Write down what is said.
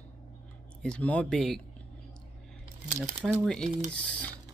It's more big. And the flavor is.